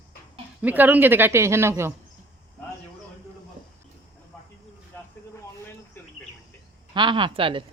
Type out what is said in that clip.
मी करून घेते, काय टेन्शन नको घेऊ. हा, जेवढं होईल तेवढं बघ आणि बाकी जास्त करून ऑनलाईनच करेन पेमेंट. हां, चालेल.